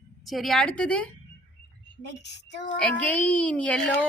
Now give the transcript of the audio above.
சரி, அடுத்தது? Next. Again yellow.